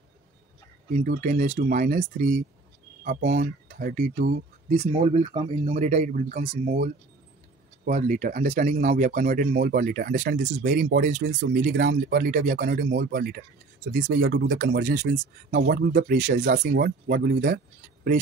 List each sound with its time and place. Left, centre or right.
0.9 s speech: right
7.8 s speech: right